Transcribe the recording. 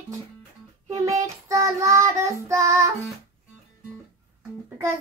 He makes a lot of stuff. Because